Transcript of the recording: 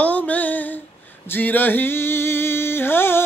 में जी रही है।